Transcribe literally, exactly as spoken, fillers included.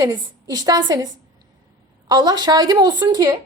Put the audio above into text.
İştenseniz, Allah şahidim olsun ki.